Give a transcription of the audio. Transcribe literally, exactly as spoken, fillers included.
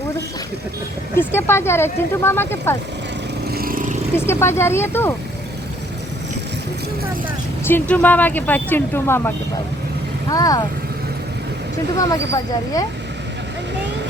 किसके पास जा रहे है? चिंटू मामा के पास। किसके पास जा रही है तू? चिंटू मामा के पास। चिंटू मामा के पास। हाँ, चिंटू मामा के पास जा रही है। नहीं।